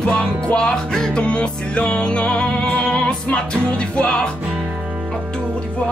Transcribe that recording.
Pas me croire dans mon silence, ma tour d'ivoire, ma tour d'ivoire.